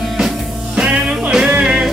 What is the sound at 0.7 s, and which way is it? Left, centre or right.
Music, centre.